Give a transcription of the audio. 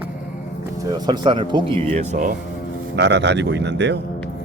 제가 설산을 보기 위해서 날아다니고 있는데요.